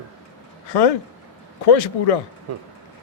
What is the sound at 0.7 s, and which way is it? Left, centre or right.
Speech, left.